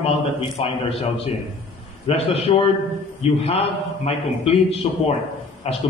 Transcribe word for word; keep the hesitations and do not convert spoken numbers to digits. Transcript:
That we find ourselves in. Rest assured, you have my complete support as